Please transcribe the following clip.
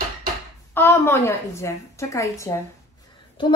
O, Monia idzie. Czekajcie. Tu